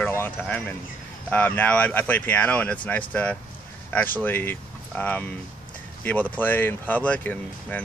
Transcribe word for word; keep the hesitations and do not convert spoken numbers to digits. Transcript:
In a long time, and um, now I, I play piano, and it's nice to actually um, be able to play in public and, and.